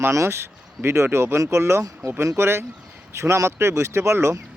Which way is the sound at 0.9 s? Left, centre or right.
Right.